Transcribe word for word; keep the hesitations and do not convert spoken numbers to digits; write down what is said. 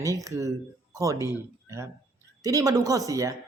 นี่คือข้อดีนะครับ ทีนี้มาดูข้อเสีย